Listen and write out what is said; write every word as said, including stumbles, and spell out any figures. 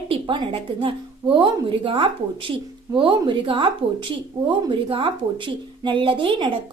கண்டிப்பா நடக்குங்க. ஓ முருகா போற்றி, ஓ முருகா போற்றி, ஓ முருகா போற்றி. நல்லதே நடக்கும்.